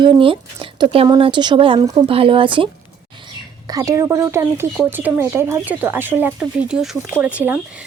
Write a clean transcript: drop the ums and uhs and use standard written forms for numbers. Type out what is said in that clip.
নিয়ে। তো কেমন আছো সবাই? আমি খুব ভালো আছি। খাটের উপরে উঠে আমি কি করছি তোমরা এটাই ভাবছো তো? আসলে একটা ভিডিও শ্যুট করেছিলাম।